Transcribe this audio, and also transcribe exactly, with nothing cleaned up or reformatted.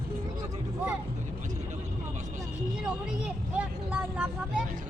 ব্রিজের ওপরে গিয়ে লাফাবে।